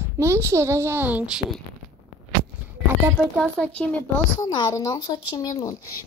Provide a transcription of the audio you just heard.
Mentira, gente. Até porque eu sou time Bolsonaro, não sou time Lula.